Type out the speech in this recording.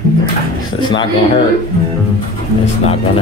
It's not gonna hurt. It's not gonna